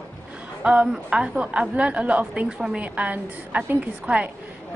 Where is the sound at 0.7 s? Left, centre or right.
Centre.